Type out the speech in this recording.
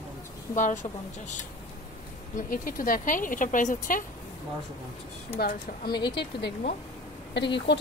1250। আমি এটা একটু দেখাই, এটা প্রাইস হচ্ছে 1250। 1200। আমি এটা একটু দেখবো, এটা কি?